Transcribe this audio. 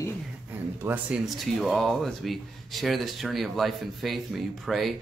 And blessings to you all as we share this journey of life and faith. May you pray.